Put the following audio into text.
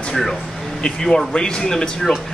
Material. If you are raising the material